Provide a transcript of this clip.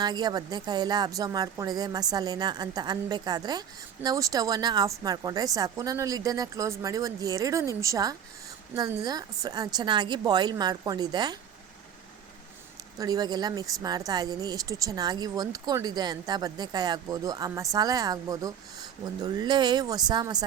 ಆ ಬದನೆಕಾಯಿ ಎಲ್ಲ ಅಬ್ಸರ್ವ್ ಮಾಡ್ಕೊಂಡಿದೆ ಮಸಾಲೆನ ಅಂತ ಅನ್ಬೇಕಾದ್ರೆ ನಾವು ಸ್ಟವನ್ನು ಆಫ್ ಮಾಡಿಕೊಂಡ್ರೆ ಸಾಕು. ನಾನು ಲಿಡ್ಡನ್ನು ಕ್ಲೋಸ್ ಮಾಡಿ ಒಂದು 2 ನಿಮಿಷ ನನ್ನ ಚೆನ್ನಾಗಿ ಬಾಯ್ಲ್ ಮಾಡ್ಕೊಂಡಿದ್ದೆ. ನೋಡಿ, ಇವಾಗೆಲ್ಲ ಮಿಕ್ಸ್ ಮಾಡ್ತಾ ಇದ್ದೀನಿ. ಎಷ್ಟು ಚೆನ್ನಾಗಿ ಹೊಂದ್ಕೊಂಡಿದೆ ಅಂತ. ಬದನೆಕಾಯಿ ಆಗ್ಬೋದು, ಆ ಮಸಾಲೆ ಆಗ್ಬೋದು, ಒಂದೊಳ್ಳೆ ಹೊಸ ಮಸಾಲೆ.